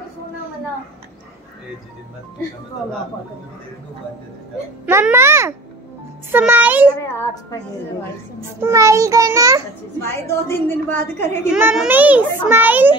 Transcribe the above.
मम्मा smile smile करना। भाई 2-3 दिन बाद करेगी। Mummy smile.